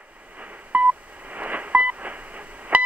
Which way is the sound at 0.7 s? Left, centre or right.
Right.